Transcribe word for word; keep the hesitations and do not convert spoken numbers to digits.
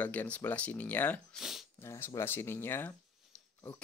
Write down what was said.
Bagian sebelah sininya. Nah, sebelah sininya. Oke.